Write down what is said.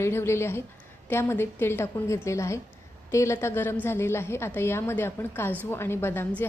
ठेवलेली आहे, त्यामध्ये तेल टाकून घेतलेलं आहे. तेल आता गरम झालेलं आहे. आता यामध्ये आपण काजू आणि बदाम जे